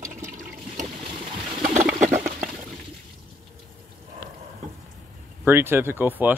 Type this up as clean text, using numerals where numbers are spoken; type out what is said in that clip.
Pretty typical flush